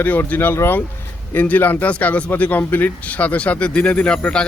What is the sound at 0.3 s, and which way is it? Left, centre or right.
Speech, left.